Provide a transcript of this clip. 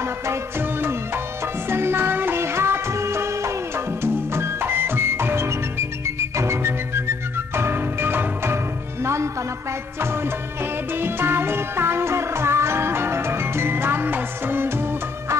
Pecun senang di hati. Nonton pecun di Kali Tangerang, rame sungguh.